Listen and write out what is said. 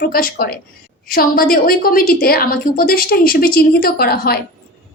প্রকাশ করে। সংবাদে ওই কমিটিতে আমাকে উপদেষ্টা হিসেবে চিহ্নিত করা হয়।